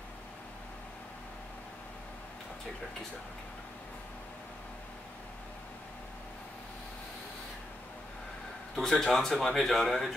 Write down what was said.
आज एक लड़की से हार गया। तू उसे जान से मारने जा रहा है।